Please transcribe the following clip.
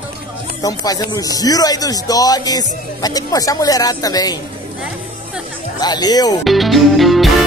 Estamos fazendo o giro aí dos dogs. Vai ter que mostrar a mulherada também. Valeu!